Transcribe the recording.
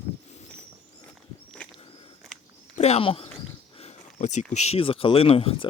Прямо оці кущі за калиною. Це